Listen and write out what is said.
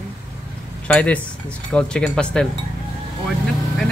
Try this. It's called chicken pastel. Oh, I